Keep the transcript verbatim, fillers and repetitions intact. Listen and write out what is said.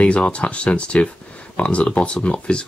These are touch sensitive buttons at the bottom, not physical.